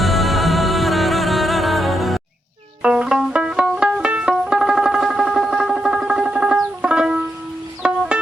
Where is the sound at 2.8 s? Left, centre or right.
Centre.